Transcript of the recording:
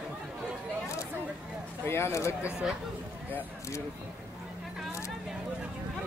Brianna, look this way. Yeah, beautiful.